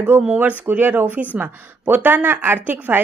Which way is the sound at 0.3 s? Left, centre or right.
Right.